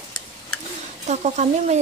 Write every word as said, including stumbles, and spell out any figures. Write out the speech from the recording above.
Toko kami.